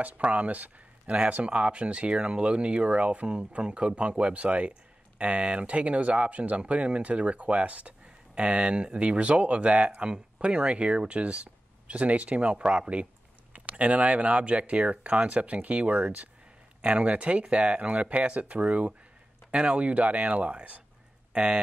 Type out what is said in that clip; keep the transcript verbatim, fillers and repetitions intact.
Promise, and I have some options here, and I'm loading the U R L from, from CodePunk website, and I'm taking those options, I'm putting them into the request, and the result of that I'm putting right here, which is just an H T M L property. And then I have an object here, concepts and keywords, and I'm gonna take that and I'm gonna pass it through N L U dot analyze. And